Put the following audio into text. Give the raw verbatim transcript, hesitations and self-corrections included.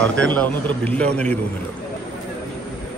കാർത്തികനിലാവുന്നത്ര ബില്ലാവുന്ന എനിക്ക് തോന്നുന്നില്ല.